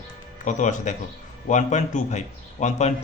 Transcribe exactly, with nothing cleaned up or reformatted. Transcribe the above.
কত আসে দেখো, one point two five, one point.